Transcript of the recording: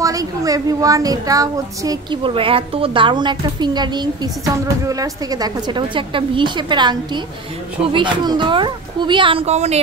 আলাইকুম এভরিওয়ান, এটা হচ্ছে কি বলবো, এত দারুণ একটা ফিঙ্গার রিং পিসি চন্দ্র জুয়েলার্স থেকে দেখাচ্ছে। এটা হচ্ছে একটা ভি শেপের আংটি, খুবই সুন্দর, খুবই আনকমন।